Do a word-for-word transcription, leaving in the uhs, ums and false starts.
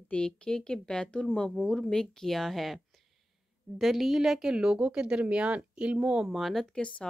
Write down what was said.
देखे कि बैतुल मामूर में गया है। दलील है कि लोगों के दरमियान इल्म व अमानत के साथ।